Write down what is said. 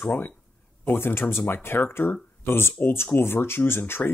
Growing, both in terms of my character, those old school virtues and traits.